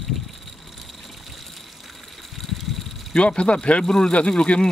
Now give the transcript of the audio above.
요 앞에다 밸브를 대서 이렇게 하면.